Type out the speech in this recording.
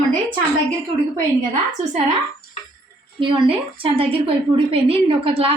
అండి చాలా దగ్గరికి ఉడికిపోయింది కదా, చూసారా? ఇదిగోండి చాలా దగ్గరికి ఉడికిపోయింది. నేను ఒక గ్లాస్.